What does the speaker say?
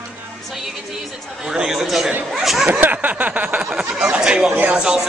So you get to use it till then? We're gonna use it till then. I'll tell you what, we'll sell.